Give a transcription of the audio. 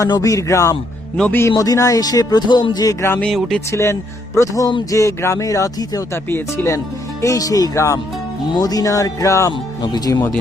নবীর গ্রাম। নবী মদিনায় এসে প্রথম যে গ্রামে উঠেছিলেন, প্রথম যে গ্রামের আতিথেয়তা পেয়েছিলেন, এই সেই গ্রাম, মদিনার গ্রাম। নবীজি।